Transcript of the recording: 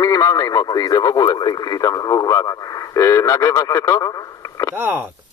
Minimalnej mocy idę w ogóle w tej chwili tam z 2 W. Nagrywa się to? Tak.